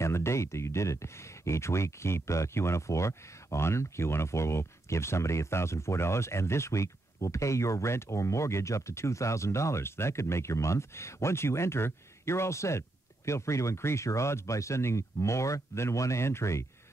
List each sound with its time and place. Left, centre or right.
0.0 s speech: left